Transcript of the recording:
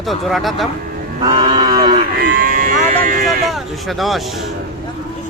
তো জোড়াটার দাম 210।